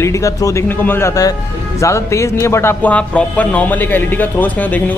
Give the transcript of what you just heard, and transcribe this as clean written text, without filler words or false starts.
LED का throw देखने को मिल जाता है, ज़्यादा तेज़ नहीं है बट आपको हाँ प्रॉपर नॉर्मल एक LED का थ्रो इसके अंदर देखने को।